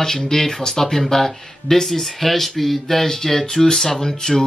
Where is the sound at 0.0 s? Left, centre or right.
Centre.